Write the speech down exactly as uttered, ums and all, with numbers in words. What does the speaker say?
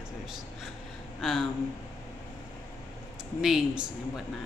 Um, names and whatnot.